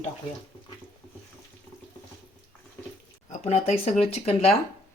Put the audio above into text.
टाकूया. आपण आता हे सगळं चिकनला.